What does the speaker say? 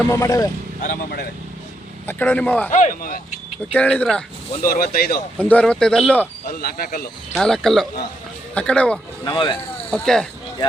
ನಮ್ಮ ಮಾಡವೆ. ಆರಂಭ ಮಾಡವೆ. ಆ ಕಡೆ ನಿಮ್ಮವ? ನಮ್ಮವೇ. ಇವಕ್ಕೆ ಹೇಳಿದ್ರ? 1.65. 1.65. ಅಲ್ಲೂ? ಅಲ್ಲಿ ನಾಲ್ಕು ನಾಲ್ಕಲ್ಲು. ನಾಲ್ಕಲ್ಲು. ಆ ಕಡೆ? ನಮ್ಮವೇ. ಓಕೆ.